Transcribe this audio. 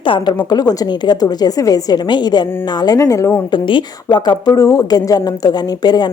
తాండ్ర ముక్కలు కొంచెం నీట్గా తుడిచేసి వేసేయడమే. ఇది ఎన్నాళ్ళైనా నిల్వ ఉంటుంది. ఒకప్పుడు గంజి అన్నంతో కానీ పెరుగు.